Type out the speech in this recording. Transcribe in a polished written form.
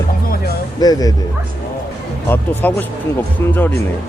방송하시나요? 네네네. 아, 또 사고 싶은 거 품절이네.